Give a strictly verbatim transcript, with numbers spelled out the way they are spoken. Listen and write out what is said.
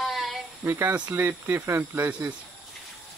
We can sleep different places.